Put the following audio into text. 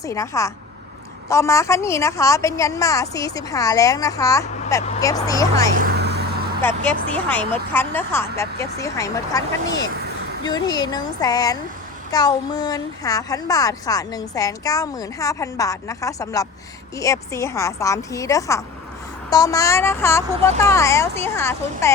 สีนะคะ ต่อมาคันนี้นะคะ เป็นยันหมา45แรงนะคะ แบบเก็บสีไห่ แบบเก็บสีไห่หมดคันเด้อค่ะ แบบเก็บสีไห่หมดคันคันนี้ อยู่ที่195,000 บาทค่ะ 195,000 บาทนะคะสำหรับ EFC หา3 T เด้อค่ะ ต่อมานะคะคูโบต้า LC 508